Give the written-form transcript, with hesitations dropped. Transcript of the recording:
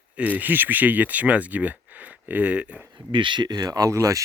Hiçbir şey yetişmez gibi bir şey algılayış.